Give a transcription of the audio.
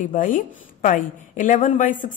By pi. 11 by 6.